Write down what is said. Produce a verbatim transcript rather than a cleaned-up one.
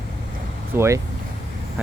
สวย